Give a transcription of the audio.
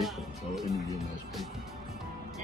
I'll interview nice people.